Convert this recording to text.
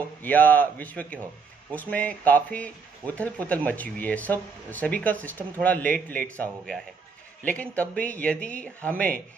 या विश्व के हो, उसमें काफ़ी उथल पुथल मची हुई है। सभी का सिस्टम थोड़ा लेट लेट सा हो गया है। लेकिन तब भी यदि हमें